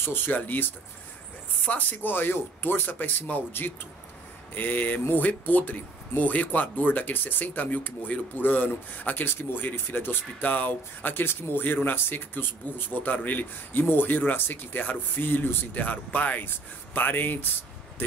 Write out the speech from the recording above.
Socialista. Faça igual a eu, torça para esse maldito morrer podre, morrer com a dor daqueles 60 mil que morreram por ano, aqueles que morreram em fila de hospital, aqueles que morreram na seca, que os burros votaram nele e morreram na seca, enterraram filhos, enterraram pais, parentes.